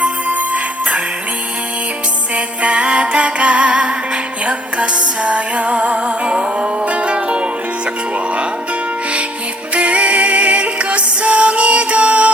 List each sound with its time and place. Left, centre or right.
0.0 s music: right
2.3 s music: right
9.7 s music: right